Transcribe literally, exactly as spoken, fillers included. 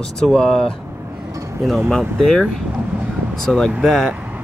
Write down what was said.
To uh, you know, mount there. So like that.